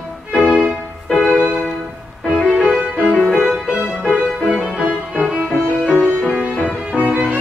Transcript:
(no speech)